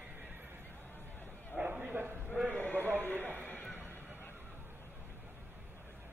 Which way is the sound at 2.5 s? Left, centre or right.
Left.